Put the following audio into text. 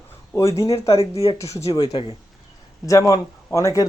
ওই দিনের তারিখ দিয়ে একটা সূচি বই থাকে। যেমন অনেকের।